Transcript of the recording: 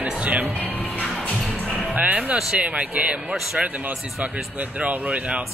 In this gym. I am no shame in my game. I'm more shredded than most of these fuckers, but they're all roided out.